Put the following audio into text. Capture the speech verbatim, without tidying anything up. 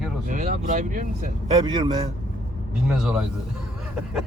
Mehmet abi, burayı biliyor musun sen? He, biliyorum he. Bilmez olaydı.